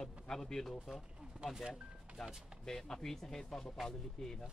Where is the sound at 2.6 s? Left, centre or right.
Centre.